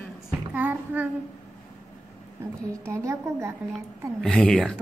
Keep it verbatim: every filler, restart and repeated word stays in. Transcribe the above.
Sekarang dari tadi aku gak kelihatan. Iya.